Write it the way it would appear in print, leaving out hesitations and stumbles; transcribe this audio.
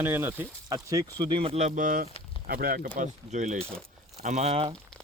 એ નથી. આ છેક સુધી મતલબ આપણે આ કપાસ જોઈ લઈશું. આમાં.